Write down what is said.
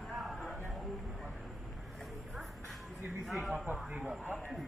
Bisi-bisi sapa tiga.